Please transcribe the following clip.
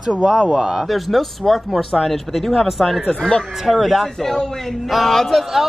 Chihuahua. There's no Swarthmore signage, but they do have a sign that says, look, pterodactyl. It says Elwyn. No. Oh, it says